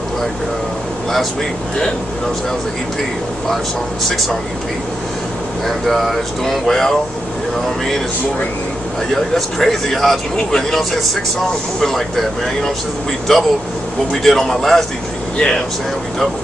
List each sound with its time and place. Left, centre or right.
5.7 s speech: centre
9.1 s speech: centre
15.3 s speech: centre